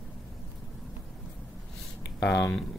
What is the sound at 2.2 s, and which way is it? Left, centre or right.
Speech, left.